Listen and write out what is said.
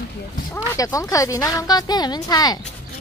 Ô, chả con khởi thì nó không có tiền mình xài.